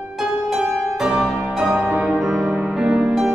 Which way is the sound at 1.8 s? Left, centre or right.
Right.